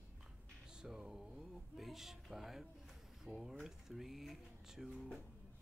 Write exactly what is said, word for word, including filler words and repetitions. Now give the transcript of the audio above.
So, page five, four, three, two.